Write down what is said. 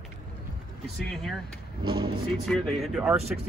You see in here, the seats here, they do R60.